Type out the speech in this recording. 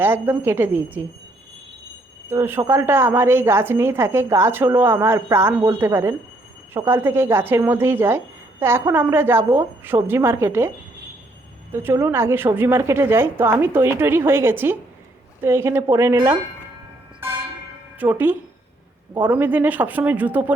একদম কেটে দিয়েছি। তো সকালটা আমার এই গাছ নিয়েই থাকে। গাছ হলো আমার প্রাণ বলতে পারেন। সকাল থেকে গাছের মধ্যেই যায়। তো এখন আমরা যাব সবজি মার্কেটে। তো চলুন আগে সবজি মার্কেটে যাই। তো আমি তৈরি তৈরি হয়ে গেছি। তো এখানে পরে নিলাম চটি। গরমের দিনে সবসময় জুতো পরে।